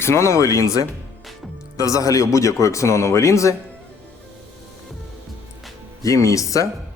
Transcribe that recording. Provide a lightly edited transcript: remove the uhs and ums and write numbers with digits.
Ксенонової лінзи, та взагалі у будь-якої ксенонової лінзи є місце.